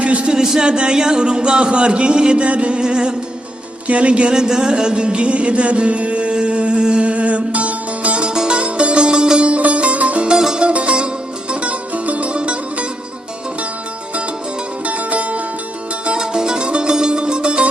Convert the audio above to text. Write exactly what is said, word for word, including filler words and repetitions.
Küstün ise de yavrum kalkar giderim. Gelin gelin de öldüm giderim.